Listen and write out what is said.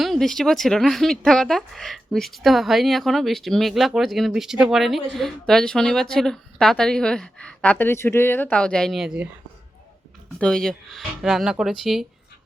বৃষ্টি পড়ছিল না, মিথ্যা কথা, বৃষ্টি তো হয়নি এখনও, বৃষ্টি মেঘলা করেছে কিন্তু বৃষ্টি তো পড়েনি। তো আজ শনিবার ছিল, তাড়াতাড়ি ছুটি হয়ে যেত, তাও যায়নি আজকে। তো ওই যে রান্না করেছি।